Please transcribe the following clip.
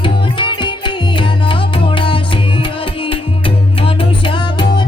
મોજડી લઈ આલો ભોળા શિવજી, મનુષ્ય.